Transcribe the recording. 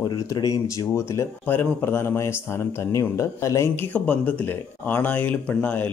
ഓരോരുത്തരുടെയും ജീവിതത്തിൽ പരമപ്രധാനമായ സ്ഥാനം തന്നെയുണ്ട്. ലൈംഗിക ബന്ധത്തിൽ ആണായാലും പെണ്ണായാലും.